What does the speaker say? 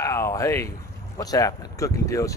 Wow, hey, what's happening? Cooking Deals.